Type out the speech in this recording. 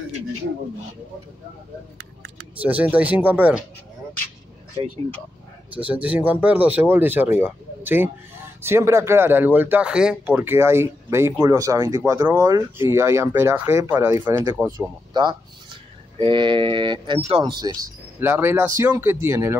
65 amperes. 65. 65 amperes, 12 volts dice arriba, ¿sí? Siempre aclara el voltaje porque hay vehículos a 24 volt y hay amperaje para diferentes consumos, ¿está? Entonces, la relación que tiene.